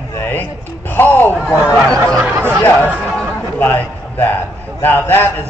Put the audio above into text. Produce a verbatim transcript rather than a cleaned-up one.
They pulverize them just like that. Now that is.